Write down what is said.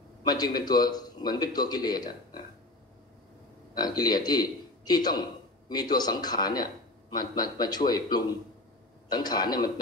มันจึงเป็นตัวเหมือนเป็นตัวกิเลสอ่ะ กิเลสที่ต้องมีตัวสังขารเนี่ยมาช่วยปรุง สังขารเนี่ยมัน